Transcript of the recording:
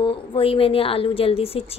वही मैंने आलू जल्दी से।